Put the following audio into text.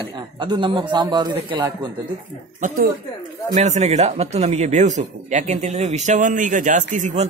ಅದು ನಮ್ಮ ಸಾಂಬಾರು ಇದಕ್ಕೆಲ್ಲ ಹಾಕುವಂಥದ್ದು. ಮತ್ತು ಮೆಣಸಿನ ಗಿಡ ಮತ್ತು ನಮಗೆ ಬೇವು ಸೊಪ್ಪು. ಯಾಕೆಂತ ಹೇಳಿದ್ರೆ ವಿಷವನ್ನು ಈಗ ಜಾಸ್ತಿ ಸಿಗುವಂತ.